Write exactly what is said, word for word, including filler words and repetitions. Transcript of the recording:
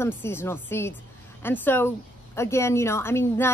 Some seasonal seeds. And so again, you know, I mean,